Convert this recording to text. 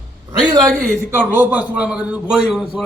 ರೈಲಾಗಿ ಸಿಕ್ಕಾಡು ಲೋಪ ಸೂಳ ಮಗನಿಂದ ಬೋಳಿ ಸೂಳ.